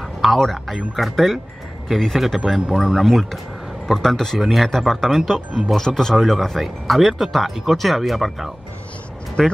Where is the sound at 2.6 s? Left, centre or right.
Centre.